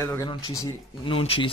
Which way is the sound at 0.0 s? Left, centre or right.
Centre.